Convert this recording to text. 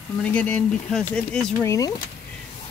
I'm going to get in because it is raining.